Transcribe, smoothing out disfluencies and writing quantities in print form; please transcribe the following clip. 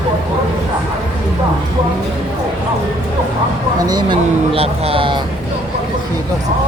อันนี้มันราคาขีดละ